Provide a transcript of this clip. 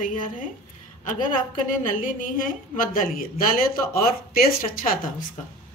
तैयार है। अगर आपका ने नल्ली नहीं है मत डालिए, डाले तो और टेस्ट अच्छा आता उसका।